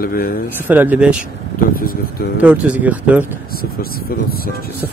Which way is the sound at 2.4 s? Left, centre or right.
Centre.